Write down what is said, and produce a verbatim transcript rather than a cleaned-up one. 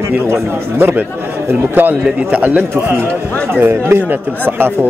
هو المربد، المكان الذي تعلمت فيه مهنة الصحافة.